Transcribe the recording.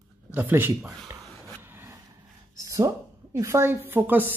the fleshy part. So if I focus